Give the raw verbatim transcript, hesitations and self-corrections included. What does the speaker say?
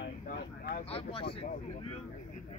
I watched it.